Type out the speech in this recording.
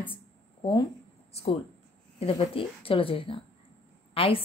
Home, school, இதை பற்றி சொல்ல சொல்லியிருக்காங்க. ஐ.